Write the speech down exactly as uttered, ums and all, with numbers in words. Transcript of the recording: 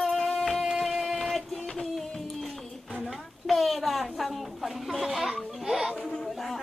찌니 내 바탕.